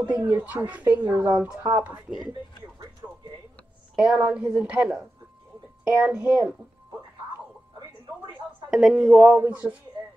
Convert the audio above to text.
Holding your two fingers on top of me. And on his antenna. And him. And then you always just